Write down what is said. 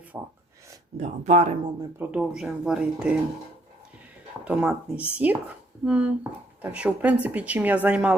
Факт. Да, варимо ми, продовжуємо варити томатний сік. Так що, в принципі, чим я займалася.